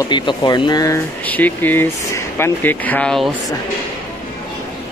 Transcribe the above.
Potato Corner, Shakey's, Pancake House.